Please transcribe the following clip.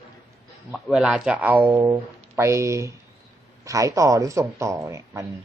เวลาจะเอาไป ขายต่อหรือส่งต่อเนี่ยมัน